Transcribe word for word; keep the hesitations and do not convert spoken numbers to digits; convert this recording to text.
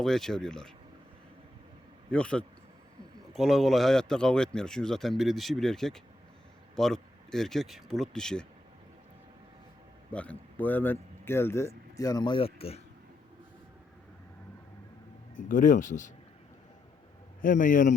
Kavgaya çeviriyorlar. Yoksa kolay kolay hayatta kavga etmiyorlar. Çünkü zaten biri dişi, biri erkek. Barut erkek, bulut dişi. Bakın bu hemen geldi yanıma yattı. Görüyor musunuz? Hemen yanıma.